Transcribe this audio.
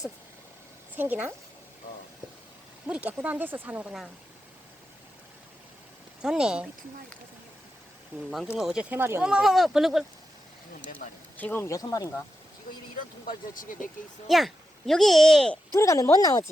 생기나? 어. 물이 깨끗한 데서 사는구나. 좋네. 망둥어 어제 3마리였는데. 어머머머, 벌렁벌렁. 지금 몇 마리? 지금 6마리인가? 이거 이런 통발 저 집에 몇 개 있어? 야, 여기 들어가면 못 나오지.